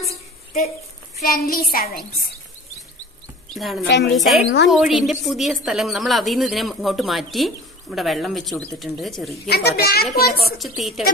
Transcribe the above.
The friendly sevens. ഇതാണ് നമ്മളുടെ കോഴീന്റെ പുതിയ സ്ഥലം. നമ്മൾ അതിൽ നിന്ന് ഇതിനെ ഇങ്ങോട്ട് മാറ്റി ഇവിടെ വെള്ളം വെച്ച് കൊടുത്തിട്ടുണ്ട് ചെറിയ പാത്രത്തില്. പിന്നെ കുറച്ച് തീറ്റ.